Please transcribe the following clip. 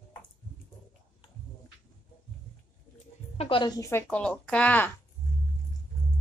Agora a gente vai colocar.